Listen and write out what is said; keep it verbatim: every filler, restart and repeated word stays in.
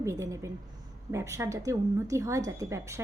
বেঁধে নেবেন, ব্যবসার যাতে উন্নতি হয়, যাতে ব্যবসা।